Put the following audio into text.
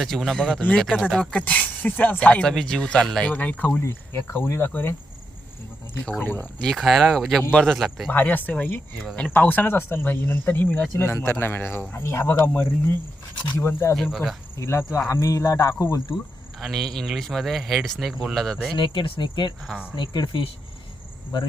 चिवणा बघा तुम्ही किती मोठा. एकच आहे तो, तिचा त्याचा बी जीव चाललाय. हे बघा, ही खवली, या खवली दाखव रे. हे बघा, ही खवली बघा. ही खायला जबरदस्त लागते. भारी असते भाई. हे बघा. आणि पावसानच असतात भाई, नंतर ही मिळायची नाही तुम्हाला. नंतर नाही मिळत हो. आणि ह्या बघा मरली, जिवंत आहे अजून पण. बघा. हिला तो आम्ही हिला डाकू बोलतो. आणि इंग्लिशमध्ये हेड स्नेक बोलला जाते. Snakehead, snakehead. हा. Snakehead fish. बरं.